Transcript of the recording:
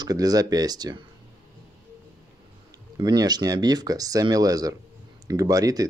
Для запястья. Внешняя обивка semi-leather. Габариты.